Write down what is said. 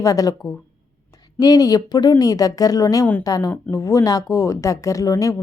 వదలకు. నేను ఎప్పుడూ నీ దగ్గరలోనే ఉంటాను, నువ్వు నాకు దగ్గరలోనే.